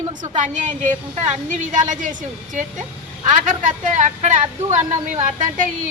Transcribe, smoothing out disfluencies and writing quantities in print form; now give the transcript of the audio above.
సుత అన్యాయం చేయకుండా అన్ని విధాలా చేసిండు. చేస్తే ఆఖరికి అత్తే అక్కడ అద్దు అన్నాం మేము. అద్దంటే ఈ.